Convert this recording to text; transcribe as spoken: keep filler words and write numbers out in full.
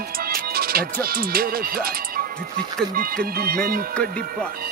आजा तू मेरे साथ, जुत्ती कंदी कंदी मैनू कड्डी पान।